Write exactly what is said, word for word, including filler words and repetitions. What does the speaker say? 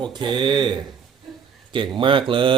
โอเค เก่งมากเลย